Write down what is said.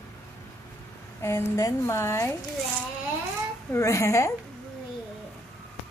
And then my red. Red. Green.